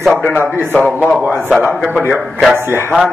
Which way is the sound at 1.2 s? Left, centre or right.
Right.